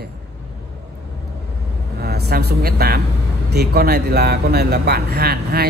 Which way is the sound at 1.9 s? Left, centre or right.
Right.